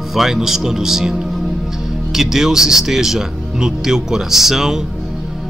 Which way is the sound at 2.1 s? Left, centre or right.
Centre.